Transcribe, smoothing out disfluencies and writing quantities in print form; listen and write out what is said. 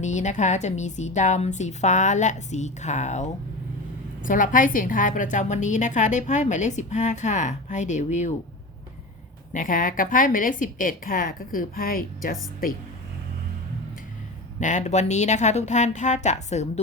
นี้นะคะจะมีสีดำสีฟ้าและสีขาว สำหรับไพ่เสี่ยงทายประจำวันนี้นะคะ ได้ไพ่หมายเลข 15 ค่ะไพ่ Devil นะคะกับไพ่หมายเลข 11 ค่ะ ก็คือไพ่ Justice นะวันนี้นะคะทุกท่านถ้าจะเสริม